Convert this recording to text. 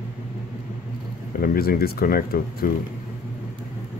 And I'm using this connector to